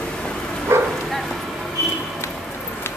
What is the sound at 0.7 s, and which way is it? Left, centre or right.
Bow-wow, right.